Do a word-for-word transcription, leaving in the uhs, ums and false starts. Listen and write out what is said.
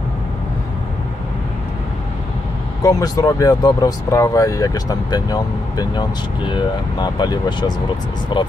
Komuś zrobię dobrą sprawę i jakieś tam pieniążki na paliwo się zwracają.